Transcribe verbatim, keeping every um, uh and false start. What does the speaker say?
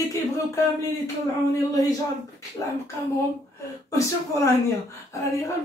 كيبغيو كاملين يطلعوني، الله يجعل ربي يطلع مقامهم. وشوفوا رانيا، رانيا.